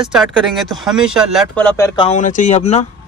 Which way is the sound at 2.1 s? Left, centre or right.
Left.